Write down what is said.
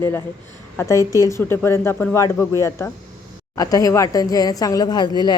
आहे. आता हे तेल सुटेपर्यंत आपण वाट बघूया. आता हे वाटण जे आहे ना चांगलं भाजलेलं आहे.